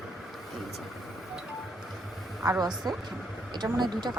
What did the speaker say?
এই যে আরও আছে, এটা মনে হয় দুইটা।